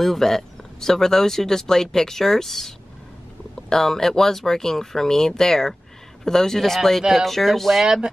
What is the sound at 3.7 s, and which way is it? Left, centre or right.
Speech, centre.